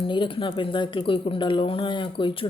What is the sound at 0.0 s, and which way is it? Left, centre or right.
A woman's voice, left.